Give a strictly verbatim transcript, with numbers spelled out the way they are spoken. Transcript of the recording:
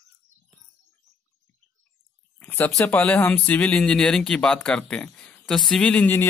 सबसे पहले हम सिविल इंजीनियरिंग की बात करते हैं। तो सिविल इंजीनियर।